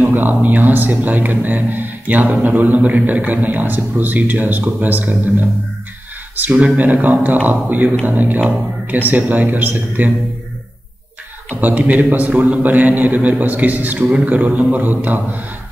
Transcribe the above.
होगा, आपने यहाँ से अप्लाई करना है, यहाँ पे अपना roll number enter करना है, यहाँ से प्रोसीड जो है उसको प्रेस कर देना। स्टूडेंट, मेरा काम था आपको ये बताना कि आप कैसे अप्लाई कर सकते हैं। अब बाकी मेरे पास रोल नंबर है नहीं, अगर मेरे पास किसी स्टूडेंट का रोल नंबर होता।